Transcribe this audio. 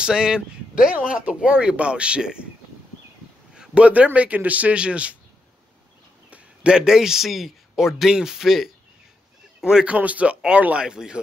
Saying? They don't have to worry about shit. But they're making decisions that they see or deem fit when it comes to our livelihood.